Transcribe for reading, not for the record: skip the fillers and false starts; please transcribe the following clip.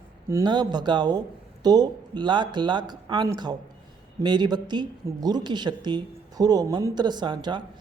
न भगाओ तो लाख लाख आन खाओ. मेरी भक्ती गुरु की शक्ती, फुरो मंत्र साचा.